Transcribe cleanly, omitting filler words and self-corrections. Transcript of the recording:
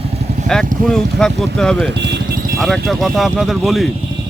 এক্ষুনি উৎখাত করতে হবে। আর একটা কথা আপনাদের বলি,